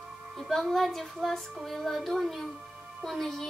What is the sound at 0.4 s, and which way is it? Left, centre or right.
Speech, centre.